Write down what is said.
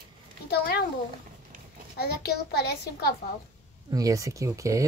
Então é um burro. Mas aquilo parece um cavalo. E esse aqui o que é?